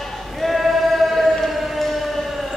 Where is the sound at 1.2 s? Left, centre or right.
Centre.